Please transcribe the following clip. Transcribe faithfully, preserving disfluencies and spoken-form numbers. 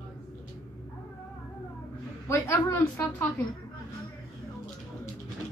Wait, everyone stop talking.